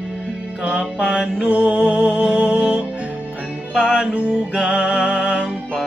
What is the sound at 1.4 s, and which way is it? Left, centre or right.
Music, right.